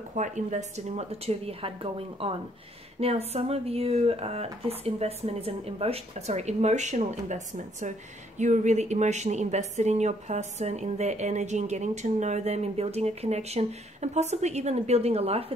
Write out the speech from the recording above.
Quite invested in what the two of you had going on. Now, some of you, this investment is an emotional investment. So you were really emotionally invested in your person, in their energy, in getting to know them, in building a connection, and possibly even building a life with